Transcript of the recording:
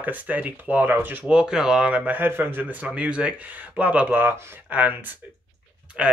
A steady plod. I was just walking along and my headphones in, listening to my music, blah blah blah, and